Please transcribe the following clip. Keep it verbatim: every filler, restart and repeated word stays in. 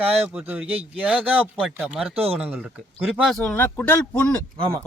காயை பொறுத்த வரைக்கும் ஏகப்பட்ட மருத்துவ குணங்கள் இருக்கு. குறிப்பாக சொல்லணும்னா குடல் புண்ணு. ஆமா.